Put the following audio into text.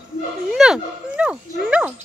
No, no, no.